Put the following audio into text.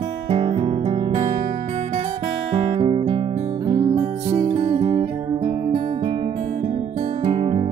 (no speech)